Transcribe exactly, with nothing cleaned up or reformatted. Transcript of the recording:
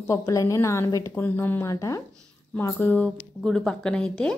పప్పులన్నీ నానబెట్టుకుంటున్నాం అన్నమాట. మాకు గుడి పక్కన అయితే.